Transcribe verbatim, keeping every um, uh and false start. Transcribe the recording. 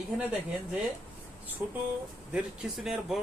এখানে দেখেন যে ছোটদের খিচুড়ি আর বড়।